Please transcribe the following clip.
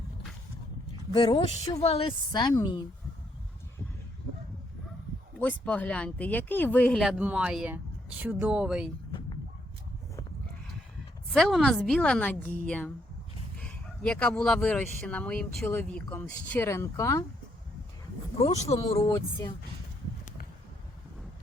Вирощували самі. Ось погляньте, який вигляд має чудовий. Це у нас біла надія, яка була вирощена моїм чоловіком з черенка в прошлому році.